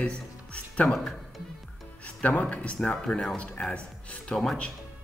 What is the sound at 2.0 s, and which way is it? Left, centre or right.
Speech, left.